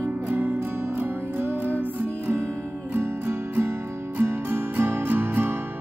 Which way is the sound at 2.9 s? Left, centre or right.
Right.